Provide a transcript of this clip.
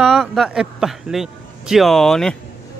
到109年。